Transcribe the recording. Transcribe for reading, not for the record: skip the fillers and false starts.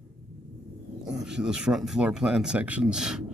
See those front floor plan sections?